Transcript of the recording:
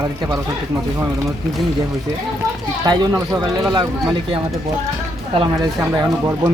দিতে পারবো ঠিক মতো সময় মতো। 3 দিন গ্যাপ হয়েছে, তাই জন্য আমরা সকালবেলা মালিককে আমাদের ঘর তালা মেরে দিয়েছে। আমরা এখন ঘর বন্ধ।